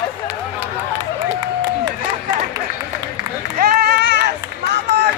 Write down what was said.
Yes, Mama.